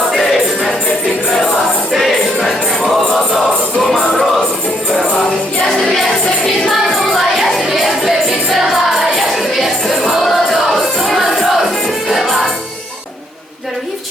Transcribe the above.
Ти ж мене підвела, ти ж мене молодого з ума з розуму звела. Я ж тебе, я ж тебе підманула, я ж тебе, я ж тебе підвела, я ж тебе, я ж тебе молодого з ума з розуму звела. Дорогі.